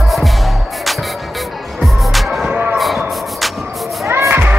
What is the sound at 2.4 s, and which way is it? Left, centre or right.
Music, centre.